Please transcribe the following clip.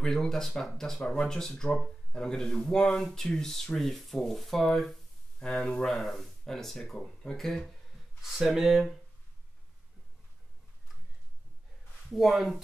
Griddle, that's about right, just a drop. And I'm going to do 1, 2, 3, 4, 5, and round, and a circle. Okay, same here. 1,